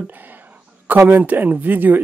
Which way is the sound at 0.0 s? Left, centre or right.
Right.